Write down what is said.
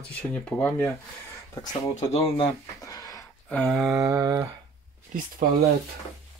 Się nie połamie. Tak samo te dolne. Listwa LED.